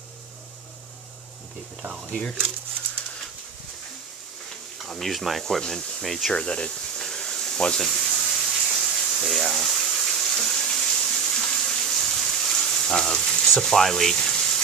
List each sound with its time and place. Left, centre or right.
2.1 s speech: centre
4.8 s speech: centre
5.7 s speech: centre
6.0 s speech: centre
6.3 s a sound: centre
12.4 s frying: centre